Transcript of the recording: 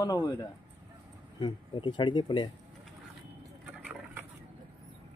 ଏଇଟା। ଏଠି ଛାଡ଼ିଦେ, ପଳେଇ।